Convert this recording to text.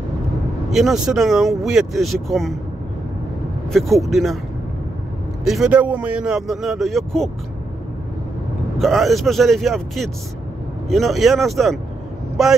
Yuh nuh siddung and wait till she come fi cook dinner. If yuh deh home and yuh nuh have nothing to do, yuh cook. Especially if yuh have kids. Yuh know, yuh understand? Buy